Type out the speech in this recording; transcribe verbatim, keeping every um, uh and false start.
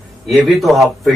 ये भी तो आप।